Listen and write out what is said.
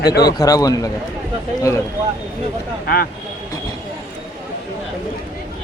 देखो, ये खराब होने लगा, ये देखो। हाँ।